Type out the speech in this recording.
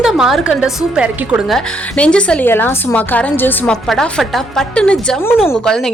இந்த மாறுகண்ட சூப் இறக்கி கொடுங்க. நெஞ்சு சளியெல்லாம் சும்மா கரைஞ்சு சும்மா படாஃபட்டா பட்டுன்னு ஜம்முன்னு உங்க குழந்தைங்க.